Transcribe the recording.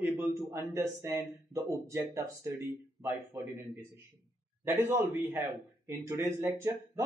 Able to understand the object of study by Ferdinand de Saussure. That is all we have in today's lecture.